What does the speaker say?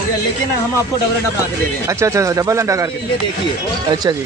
लेकिन हम आपको डबल अंडा बना के दे रहे हैं। अच्छा, डबल अंडा करके। ये देखिए। अच्छा जी।